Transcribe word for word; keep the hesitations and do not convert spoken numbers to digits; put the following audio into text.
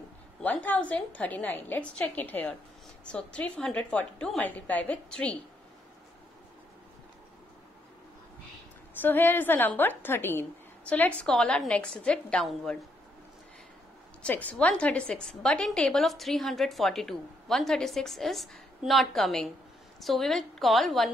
one thousand thirty-nine. Let's check it here. So three hundred forty-two multiply with three. So here is the number thirteen. So let's call our next digit downward. six, one thirty-six. But in table of three hundred forty-two, one thirty-six is not coming. So we will call one.